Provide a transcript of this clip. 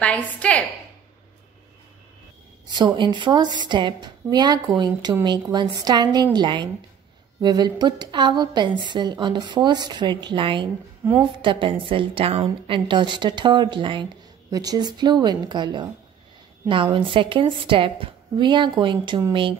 by step. So in first step, we are going to make one standing line. We will put our pencil on the first red line, move the pencil down and touch the third line, which is blue in color. Now in second step, we are going to make